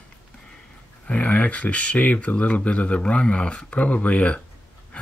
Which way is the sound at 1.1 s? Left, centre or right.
Left.